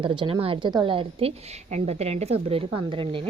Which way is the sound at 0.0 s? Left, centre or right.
Centre.